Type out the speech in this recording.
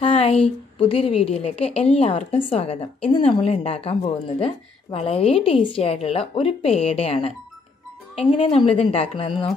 Hi, പുതിയൊരു വീഡിയോയിലേക്ക് എല്ലാവർക്കും സ്വാഗതം. ഇന്ന് നമ്മൾ ഉണ്ടാക്കാൻ പോകുന്നത് വളരെ ടേസ്റ്റി ആയിട്ടുള്ള ഒരു പേടയാണ്. എങ്ങനെയാണ് നമ്മളിത് ഉണ്ടാക്കണമെന്ന്.